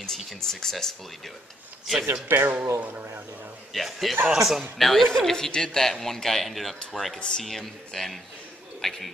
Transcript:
He can successfully do it. It's like they're barrel rolling around, you know. Yeah. Awesome. Now, if he did that and one guy ended up to where I could see him, then I can.